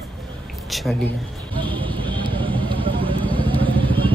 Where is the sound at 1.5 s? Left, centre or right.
Centre.